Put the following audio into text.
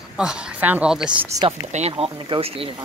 Oh, I found all this stuff at the band hall and negotiated on.